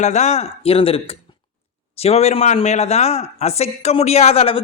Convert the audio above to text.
தான் இருந்திருக்கு. சிவபெருமான் மேலே தான் அசைக்க முடியாத அளவுக்கு.